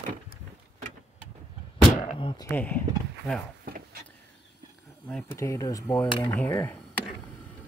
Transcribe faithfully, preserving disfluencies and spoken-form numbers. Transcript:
Okay, well, got my potatoes boiling here.